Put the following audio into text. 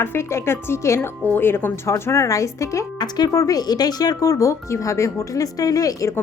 Perfect একটা chicken ও এরকম ঝরঝরা রাইস থেকে। আজকের পর্বে এটাই শেয়ার করব কিভাবে হোটেল স্টাইলে এরকম।